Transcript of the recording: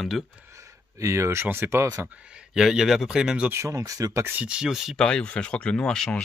Et je pensais pas, enfin, il y avait à peu près les mêmes options, donc c'était le pack City aussi, pareil, enfin je crois que le nom a changé.